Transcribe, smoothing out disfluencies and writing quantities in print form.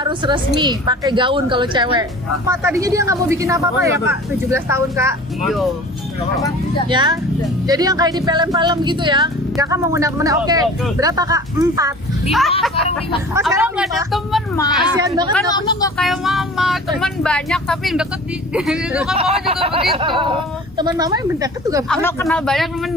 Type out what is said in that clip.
Harus resmi, pakai gaun kalau cewek. Pak, tadinya dia nggak mau bikin apa-apa ya, Kak? 17 tahun, Kak. Iya. Ya. Jadi yang kayak di film-film gitu ya. Kakak mau ngundang temennya, oke. Berapa, Kak? 4. 5, sekarang 5. Oh, sekarang Aku nggak ada temen, Ma. Kasian banget. Kan mama nggak kayak mama, teman banyak tapi yang deket di gitu kan mama juga begitu. Teman mama yang deket juga Mama kenal banyak temen.